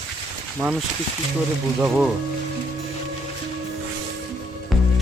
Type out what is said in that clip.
মানুষকে কি করে বোঝাবো?